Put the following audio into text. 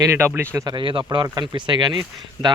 ఎన్ని డబ్బులు ఇచ్చినా సరే ఏదో అప్పటి వరకు కనిపిస్తాయి కానీ.